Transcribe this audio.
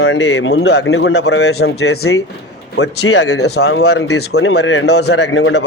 అండి, ముందు అగ్నిగుండ ప్రవేశం చేసి వచ్చి స్వామివారిని తీసుకొని మరి రెండవసారి అగ్నిగుండ.